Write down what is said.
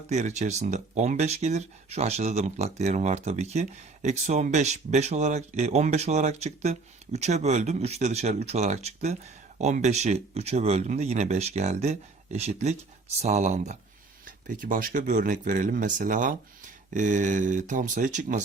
Değer içerisinde 15 gelir. Şu aşağıda da mutlak değerim var tabii ki. Eksi 15 5 olarak 15 olarak çıktı. 3'e böldüm. 3 de dışarı 3 olarak çıktı. 15'i 3'e böldüm de yine 5 geldi. Eşitlik sağlandı. Peki başka bir örnek verelim. Mesela tam sayı çıkmasın.